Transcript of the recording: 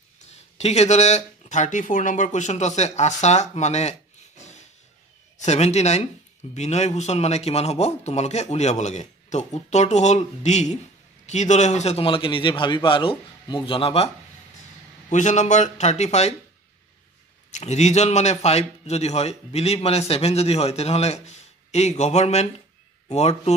ঠিক সেইদৰে 34 নম্বৰ কুৱেশ্যনটো আছে, আশা মানে 79, বিনয় ভূষণ মানে কিমান হ'ব, তোমালোকে উলিয়াব লাগে। তো উত্তৰটো হ'ল ডি। কিদৰে হৈছে তোমালোকে নিজে ভাবিবা আৰু মোক জনাবা। Question number 35, region মানে 5 যদি হয়, বিলিভ মানে 7 যদি হয়, তেনেহ'লে এই গভৰ্ণমেণ্ট ৱৰ্ডটোৰ।